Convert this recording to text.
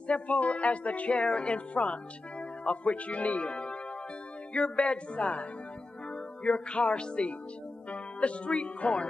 Simple as the chair in front of which you kneel, your bedside, your car seat, the street corner.